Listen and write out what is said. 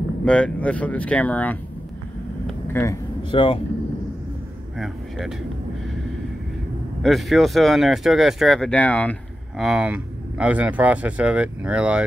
But let's flip this camera around. Okay, so, yeah, shit. There's a fuel cell in there. Still got to strap it down. I was in the process of it and realized.